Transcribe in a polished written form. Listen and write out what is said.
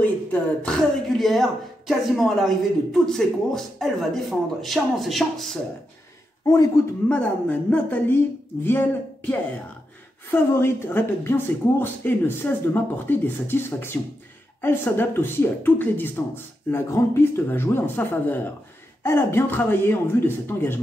Très régulière, quasiment à l'arrivée de toutes ses courses, elle va défendre chèrement ses chances. On écoute Madame Nathalie Viel-Pierre. Favorite répète bien ses courses et ne cesse de m'apporter des satisfactions. Elle s'adapte aussi à toutes les distances. La grande piste va jouer en sa faveur. Elle a bien travaillé en vue de cet engagement.